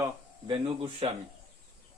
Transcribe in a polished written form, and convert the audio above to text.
Benu Goswami.